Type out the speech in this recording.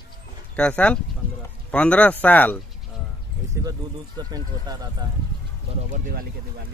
क्या साल? 15 साल। हाँ, इसी पर दूध दूध से पेंट होता रहता है बराबर दिवाली के दिवाली।